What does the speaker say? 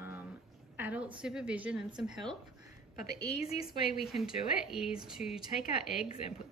adult supervision and some help. But the easiest way we can do it is to take our eggs and put